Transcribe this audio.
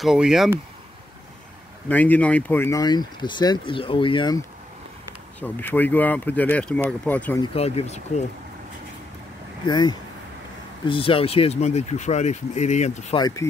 OEM. 99.9% is OEM. So before you go out and put that aftermarket parts on your car, give us a call. Okay. Business hours here is Monday through Friday from 8 a.m. to 5 p.m.